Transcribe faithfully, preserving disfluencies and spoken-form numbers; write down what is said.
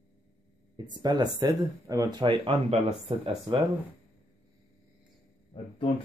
It's ballasted. I'm gonna try unballasted as well. I don't